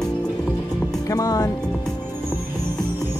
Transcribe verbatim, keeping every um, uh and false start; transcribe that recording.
Come on.